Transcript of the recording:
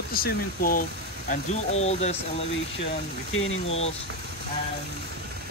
The swimming pool and do all this elevation, retaining walls, and